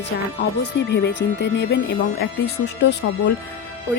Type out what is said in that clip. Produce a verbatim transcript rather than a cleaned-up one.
চান, অবশ্যই ভেবে চিন্তে নেবেন এবং একটি সুস্থ সবল।